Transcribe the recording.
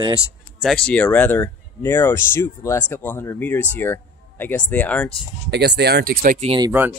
Finish. It's actually a rather narrow chute for the last couple hundred meters here. I guess they aren't expecting any run.